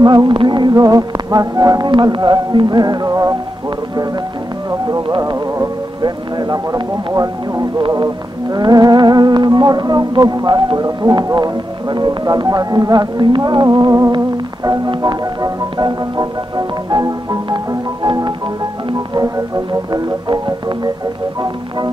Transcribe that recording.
Maullido, más fuerte y más lastimero, porque destino probado en el amor como al ñudo, el morrongo más suertudo resulta el más lastimado.